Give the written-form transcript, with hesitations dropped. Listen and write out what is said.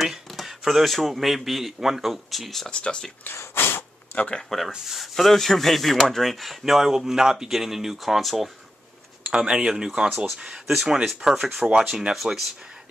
For those who may be oh, jeez, that's dusty. Okay, whatever. For those who may be wondering, no, I will not be getting the new console. Any of the new consoles. This one is perfect for watching Netflix.